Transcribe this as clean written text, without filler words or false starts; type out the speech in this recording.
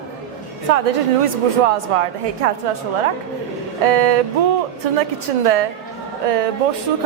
Sadece Louise Bourgeois vardı heykeltıraş olarak. Bu tırnak içinde boşluğu.